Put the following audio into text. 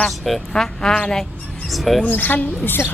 صحيح. ها هاني. صحيح. ونحل يشيح.